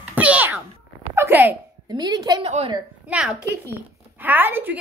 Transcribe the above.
Bam! Okay, the meeting came to order. Now, Kiki, how did you get